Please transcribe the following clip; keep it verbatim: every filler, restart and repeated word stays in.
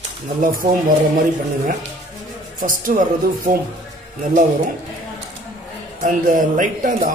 நல்லா ஃபோம் வர்ற மாதிரி பண்ணுங்கள். ஃபஸ்ட்டு வர்றது ஃபோம் நல்லா வரும். அந்த லைட்டாக அந்த.